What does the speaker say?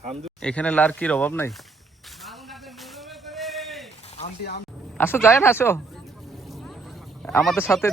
এখানে লার্কির অভাব নাই। আসো, যায় না, আসো আমাদের সাথে।